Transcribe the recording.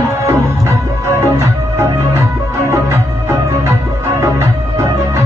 (no speech)